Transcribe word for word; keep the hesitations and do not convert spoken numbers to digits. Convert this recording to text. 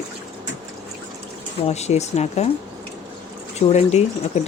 Wash చేసినాక చూడండి, ఒక.